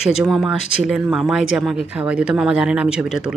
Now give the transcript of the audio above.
সেজো মামা আসছিলেন, মামাই যে আমাকে খাওয়াই দিত, মামা জানেন আমি ছবিটা তুলে।